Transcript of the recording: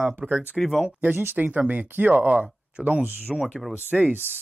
o cargo de escrivão. E a gente tem também aqui, ó, deixa eu dar um zoom aqui para vocês.